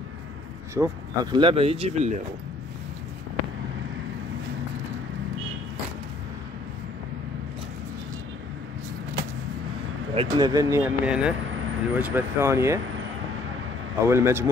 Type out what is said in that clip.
شوف اغلبه يجي بالليبل. عندنا ذني همينه الوجبة الثانية أو المجموعة.